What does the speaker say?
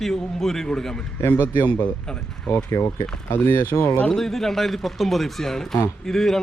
9 രൂപ കൊടുക്കാൻ പറ്റും. 89. അതെ. ഓക്കെ. അതിനുശേഷം ഉള്ളത് ഇത് 2019 FC ആണ്. ഇത്.